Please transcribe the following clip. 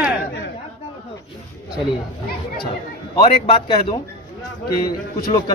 चलिए, अच्छा, और एक बात कह दूं कि कुछ लोग।